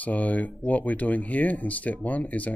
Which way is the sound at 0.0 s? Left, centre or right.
Left.